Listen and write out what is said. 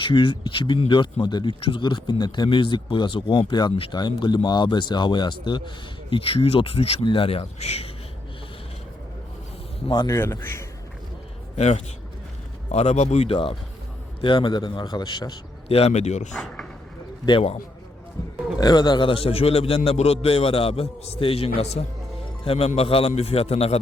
200, 2004 model, 340 binde temizlik boyası komple yazmış dayım. Klima, ABS, hava yastığı 233 milyar yazmış. Manuelmiş. Evet. Araba buydu abi. Devam edelim arkadaşlar. Devam ediyoruz. Devam. Evet arkadaşlar, şöyle bir tane de Broadway var abi. Station kasa. Hemen bakalım bir fiyatına kadar.